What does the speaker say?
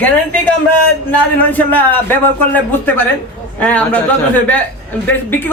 Guarantee আমরা না দিলে ইনশাল্লাহ ব্যবহার করলে বুঝতে পারেন। হ্যাঁ, আমরা 10 বছর বিক্রি।